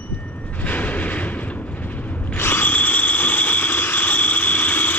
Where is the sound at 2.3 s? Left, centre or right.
Left.